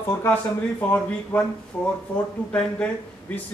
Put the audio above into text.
Forecast summary for week 1 for 4 to 10 day, we